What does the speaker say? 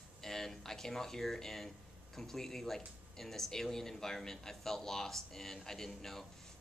And I came out here and completely, like, in this alien environment, I felt lost and I didn't know.